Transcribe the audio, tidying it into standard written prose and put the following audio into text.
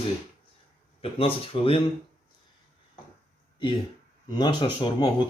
15 хвилин, і наша шаурма готова.